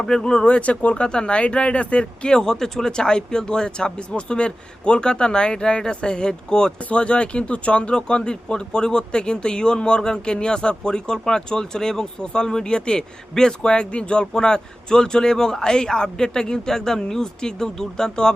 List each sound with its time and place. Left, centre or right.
0.0 s speech: centre
0.4 s speech: left